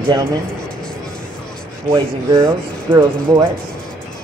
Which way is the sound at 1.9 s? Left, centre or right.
Centre.